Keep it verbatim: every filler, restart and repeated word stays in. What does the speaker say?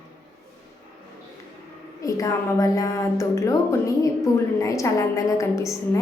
ఇక అమ్మ వాళ్ళ తోటలో కొన్ని పూలు ఉన్నాయి, చాలా అందంగా కనిపిస్తున్నాయి.